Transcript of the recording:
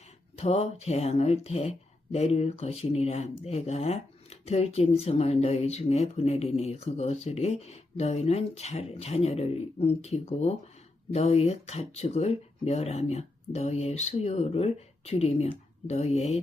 더 재앙을 내릴 것이니라. 내가 들짐승을 너희 중에 보내리니 그것을 너희는 자녀를 움키고 너희 가축을 멸하며 너희의 수요를 줄이며 너희의